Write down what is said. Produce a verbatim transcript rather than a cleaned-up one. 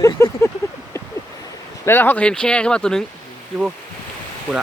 แล้วเราก็เห็นแค่ขึ้นมาตัวหนึงอยู่พูดนะ.